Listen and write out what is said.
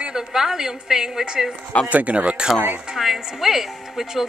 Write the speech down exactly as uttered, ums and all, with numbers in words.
Do the volume thing, which is I'm thinking of a cone. Times width, which will